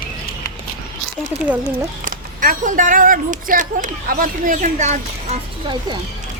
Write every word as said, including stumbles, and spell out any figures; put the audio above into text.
একটু জল দিন না। এখন দাঁড়া, ওরা ঢুকছে এখন, আবার তুমি এখানে আসছো তাই তো?